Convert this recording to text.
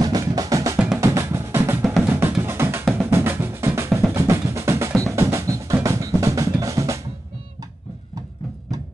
(no speech)